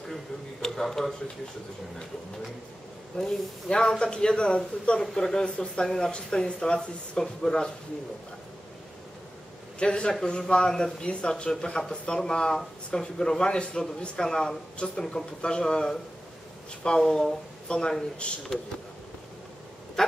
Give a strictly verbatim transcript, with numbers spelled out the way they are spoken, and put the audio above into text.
Drugi P H P, a trzeci jeszcze coś innego. No i, No i ja mam taki jeden edytor, którego jestem w stanie na czystej instalacji skonfigurować w minutę. Kiedyś, jak używałem NetBeansa czy P H P Storma, skonfigurowanie środowiska na czystym komputerze trwało co najmniej trzy godziny. I tak.